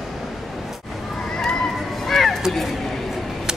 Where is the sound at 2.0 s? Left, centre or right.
Centre.